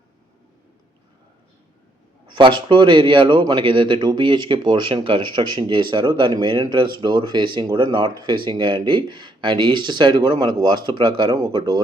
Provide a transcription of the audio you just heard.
First floor ఏరియాలో మనకి ఏదైతే 2 BHK portion construction చేశారో దాని main entrance door facing కూడా నార్త్ ఫేసింగ్ అండి. And east side కూడా మనకు వాస్తు ప్రకారం ఒక డోర్.